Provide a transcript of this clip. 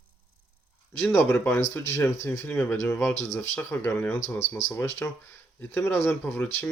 Dzień dobry Państwu, dzisiaj w tym filmie będziemy walczyć ze wszechogarniającą nas masowością i tym razem powrócimy.